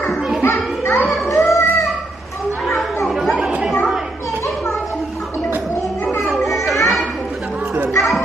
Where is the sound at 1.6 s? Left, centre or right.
Left.